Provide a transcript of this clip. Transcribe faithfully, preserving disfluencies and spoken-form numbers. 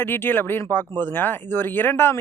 Detail அப்படின்னு பார்க்கும்போதுங்க, இது ஒரு இரண்டாம்.